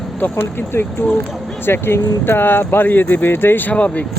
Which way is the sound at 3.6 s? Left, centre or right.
Left.